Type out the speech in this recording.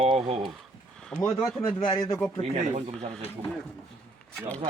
Ого. А може давайте ми двері тако прикриємо. Ні, ні, легонько ми зараз зайшов.